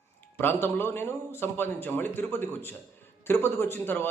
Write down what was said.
ప్రాంతంలో నేను సంపాదించాను. మళ్ళీ తిరుపతికి వచ్చా. తిరుపతికి వచ్చిన తర్వాత.